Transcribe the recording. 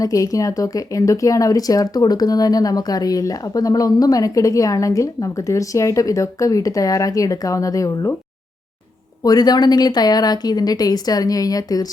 കേക്കിനകത്തൊക്കെ എന്തൊക്കെയാണ് അവർ ചേർത്ത് കൊടുക്കുന്നത് തന്നെ നമുക്കറിയില്ല. അപ്പോൾ നമ്മളൊന്ന് മെനക്കെടുകയാണെങ്കിൽ നമുക്ക് തീർച്ചയായിട്ടും ഇതൊക്കെ വീട്ടിൽ തയ്യാറാക്കി എടുക്കാവുന്നതേ ഉള്ളൂ. ഒരു തവണ നിങ്ങൾ തയ്യാറാക്കി ഇതിന്റെ ടേസ്റ്റ് അറിഞ്ഞു കഴിഞ്ഞാൽ.